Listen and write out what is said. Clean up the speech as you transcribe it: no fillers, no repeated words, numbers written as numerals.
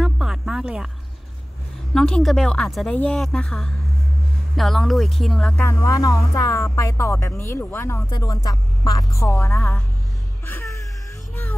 ปาดมากเลยอะ น้องทิงเกอร์เบลอาจจะได้แยกนะคะ เดี๋ยวลองดูอีกทีนึงแล้วกันว่าน้องจะไปต่อแบบนี้หรือว่าน้องจะโดนจับปาดคอนะคะ น่า